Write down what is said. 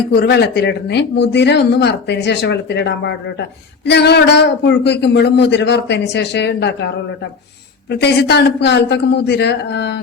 മണിക്കൂർ വെള്ളത്തിലിടണേ. മുതിര ഒന്ന് വറുത്തതിന് ശേഷം വെള്ളത്തിലിടാൻ പാടുള്ളൂ കേട്ടോ. ഞങ്ങളവിടെ പുഴുക്ക് വയ്ക്കുമ്പോഴും മുതിര വറുത്തതിന് ശേഷം ഉണ്ടാക്കാറുള്ളൂ കേട്ടോ. പ്രത്യേകിച്ച് തണുപ്പ് കാലത്തൊക്കെ മുതിര.